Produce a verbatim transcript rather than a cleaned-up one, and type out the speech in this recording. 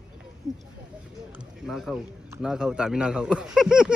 ना खाऊ, ना खाऊ तर आम्ही ना खाऊ.